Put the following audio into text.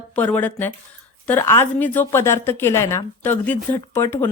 परवडत नाही. तर आज मी जो पदार्थ केलाय ना, तर अगदी झटपट होणार.